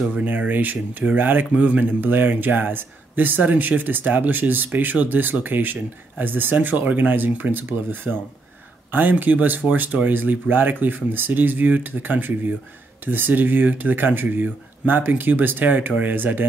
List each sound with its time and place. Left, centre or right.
0.1 s speech: right